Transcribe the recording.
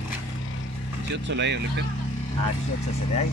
18 layo, Oliver. Ah, 18 sa day.